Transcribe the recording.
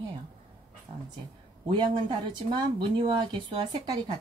해요. 그래서 이제 모양은 다르지만 무늬와 개수와 색깔이